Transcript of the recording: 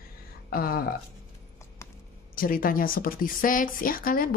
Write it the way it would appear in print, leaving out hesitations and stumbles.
Ceritanya seperti seks ya, kalian.